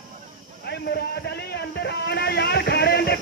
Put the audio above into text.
भाई मुराद अली अंदर आना यार, खाड़े अंदर।